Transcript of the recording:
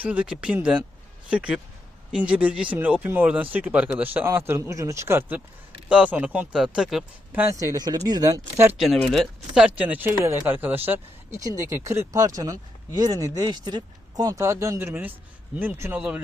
Şuradaki pinden söküp ince bir cisimle o pimi oradan söküp arkadaşlar anahtarın ucunu çıkartıp daha sonra kontağa takıp penseyle şöyle birden sertçene böyle sertçene çevirerek arkadaşlar içindeki kırık parçanın yerini değiştirip kontağa döndürmeniz mümkün olabiliyor.